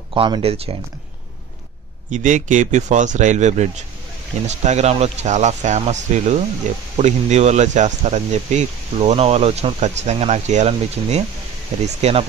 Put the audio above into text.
Comment అయితే చేయండి. ఇదే KP falls railway bridge. ఇన్స్టాగ్రామ్లో చాలా ఫేమస్ రీలు, ఎప్పుడు హిందీ వాళ్ళు చేస్తారని చెప్పి లోనావాలా వచ్చినప్పుడు ఖచ్చితంగా నాకు చేయాలనిపించింది. రిస్క్ అయినా.